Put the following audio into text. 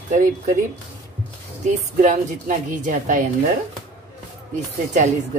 करीब करीब 30 ग्राम जितना घी जाता है अंदर, 30 से 40 ग्राम।